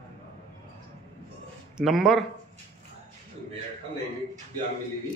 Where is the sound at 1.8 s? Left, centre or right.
Centre.